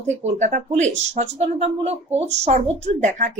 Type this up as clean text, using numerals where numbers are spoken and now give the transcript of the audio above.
Kolkata police সচেতনতামূলক post সর্বত্র দেখা।